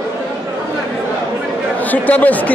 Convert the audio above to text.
Su tabaski.